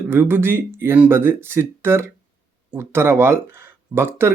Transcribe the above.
விபூதி என்பது சித்தர் உத்தரவால் பக்தர்.